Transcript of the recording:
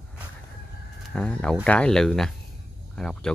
Đó, đậu trái lừ nè, đọc chuẩn.